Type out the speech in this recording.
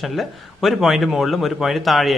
ഒരു പോയിന്റ് മുകളിലും ഒരു പോയിന്റ് താഴെ.